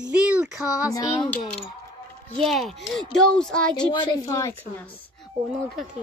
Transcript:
Little cars in there. Yeah, those are Egyptian Then why are they fighting us? Oh, not exactly.